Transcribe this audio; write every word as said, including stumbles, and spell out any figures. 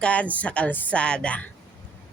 Sa kalsada.